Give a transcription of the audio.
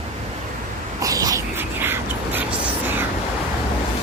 AI 인간이라 좀 다를 수 있어요.